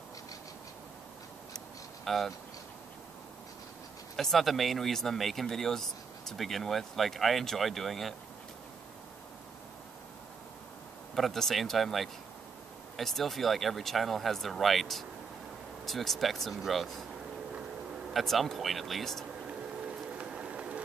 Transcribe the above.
It's not the main reason I'm making videos to begin with. Like, I enjoy doing it. But at the same time, like, I still feel like every channel has the right to expect some growth. At some point, at least.